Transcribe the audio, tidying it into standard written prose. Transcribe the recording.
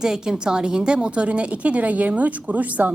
Ekim tarihinde motorine 2 lira 23 kuruş zam.